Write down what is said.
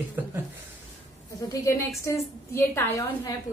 अच्छा ठीक है, नेक्स्ट is ये टाई ऑन है।